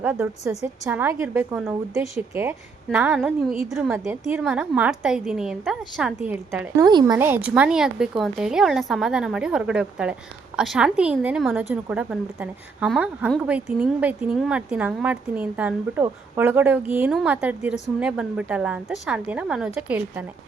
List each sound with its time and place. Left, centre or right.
0.0 s a woman's voice: centre